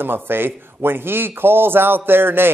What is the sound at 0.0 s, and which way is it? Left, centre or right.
A man's voice, right.